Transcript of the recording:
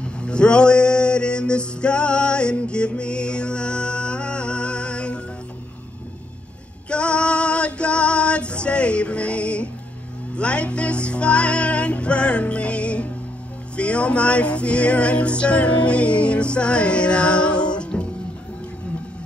Throw it in the sky and give me life. God, God, save me. Light this fire and burn me. Feel my fear and turn me inside out.